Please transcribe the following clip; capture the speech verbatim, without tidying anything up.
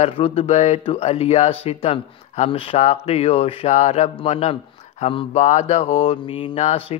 रुतबे तो अलिया सितम, हम साक़ियो शारब मनम, हम बादा ओ मीना।